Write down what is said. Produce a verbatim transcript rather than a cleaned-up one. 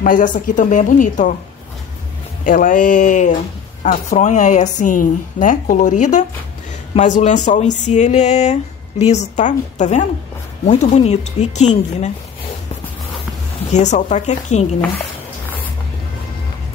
Mas essa aqui também é bonita, ó. Ela é... A fronha é assim, né? Colorida. Mas o lençol em si, ele é liso, tá? Tá vendo? Muito bonito. E king, né? Tem que ressaltar que é king, né?